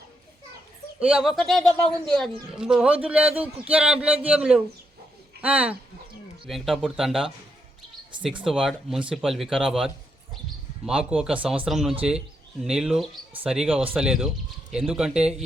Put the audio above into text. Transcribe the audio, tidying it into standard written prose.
ఇక ఒకటే డబ్బా ఉంది, అది హోదు లేదు, కిరాణం లేదు, ఏం లేవు. Venkatapur Thanda, 6th ward, municipal Vikarabad. మాకు ఒక సంవత్సరం నుంచి నీళ్లు సరిగా వస్తలేదు. ఎందుకంటే.